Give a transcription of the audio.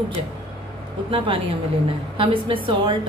जाए उतना पानी हमें लेना है। हम इसमें सॉल्ट।